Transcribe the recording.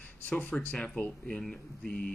So, for example, in the